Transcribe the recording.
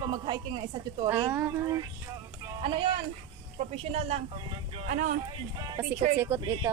Mag-hiking na isa tutorial. Ah, Ano yon? Professional lang. Ano? Pasikot-sikot dito.